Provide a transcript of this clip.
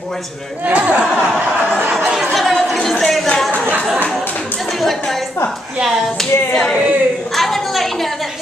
Boy today. I just said I was going to say that. Doesn't he look nice? Yes. So I want to let you know that.